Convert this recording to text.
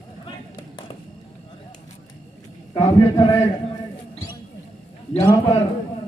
काफी अच्छा रहेगा। यहाँ पर।